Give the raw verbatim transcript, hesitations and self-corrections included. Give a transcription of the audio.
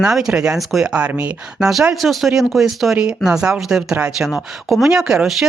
Навіть радянської армії. На жаль, цю сторінку історії назавжди втрачено. Комуняки.